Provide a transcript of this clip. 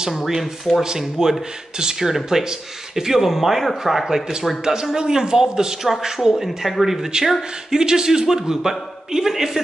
Some reinforcing wood to secure it in place. If you have a minor crack like this where it doesn't really involve the structural integrity of the chair, you could just use wood glue. But even if